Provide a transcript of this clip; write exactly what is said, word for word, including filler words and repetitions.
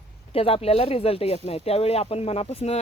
त्याचा आपल्याला रिझल्ट येत नाही. त्यावेळी आपण मनापासून.